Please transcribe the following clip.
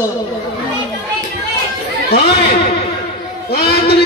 Okay. 1, 2,